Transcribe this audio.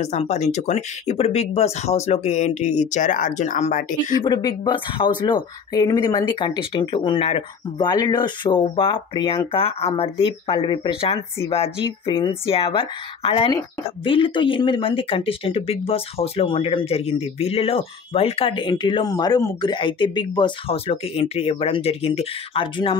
సంపాదించుకొని ఇప్పుడు big boss హౌస్లోకి ఎంట్రీ ఇచ్చారు అర్జున్ అంబటి. ఇప్పుడు బిగ్ బాస్ హౌస్లో 8 మంది కంటెస్టెంట్లు ఉన్నారు. వాళ్ళలో శోభ, ప్రియాంక, అమర్దీప్, పల్లవి ప్రశాంత్, శివాజీ, ప్రిన్స్ యావర్, అలానే వీళ్ళతో 8 మంది contestant big boss హౌస్లో ఉండడం జరిగింది. వీళ్ళలో వైల్డ్ కార్డ్ ఎంట్రీలో మరో ముగ్గురు అయితే బిగ్ బాస్ హౌస్లోకి ఎంట్రీ ఇవ్వడం జరిగింది. అర్జున్.